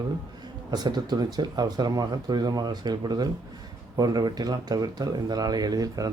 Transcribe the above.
அசட்டு துணிச்சல், அவசரமாக துரிதமாக செயல்படுதல் போன்றவற்றையெல்லாம் தவிர்த்தால் இந்த நாளை எளிதில் கடந்து.